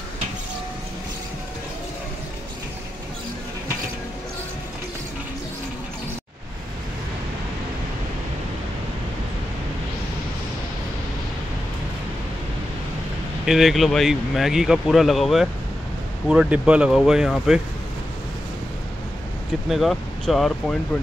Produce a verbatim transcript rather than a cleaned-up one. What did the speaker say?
ये देख लो भाई, मैगी का पूरा लगा हुआ है, पूरा डिब्बा लगा हुआ है यहाँ पे। कितने का? चार पॉइंट।